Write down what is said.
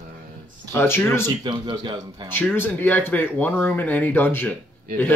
Choose Keep those guys in town. Choose and deactivate one room in any dungeon. It